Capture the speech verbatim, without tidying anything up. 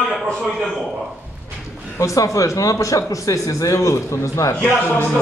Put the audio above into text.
Про що йде мова. Олександр Федорович, ну на початку ж сесії заявили, хто не знає, про що Я ж вам йде.